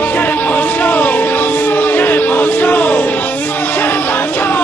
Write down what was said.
J'aime show. J'aime show. J'aime.